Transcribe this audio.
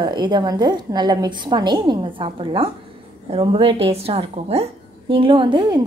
இதை வந்து நல்லா மிக்ஸ் பண்ணி நீங்கள் சாப்பிட்லாம். ரொம்பவே டேஸ்ட்டாக இருக்குங்க. நீங்களும் வந்து இந்த